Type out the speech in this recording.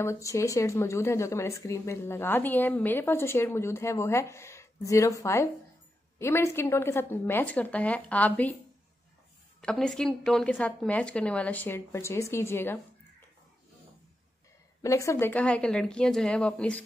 वो 6 शेड्स मौजूद हैं जो कि मैंने स्क्रीन पे लगा दिए हैं। मेरे पास जो शेड मौजूद है वो है 05। ये मेरी स्किन टोन के साथ मैच करता है। आप भी अपनी स्किन टोन के साथ मैच करने वाला शेड परचेज़ कीजिएगा। मैंने अक्सर देखा है कि लड़कियां जो हैं वो अपनी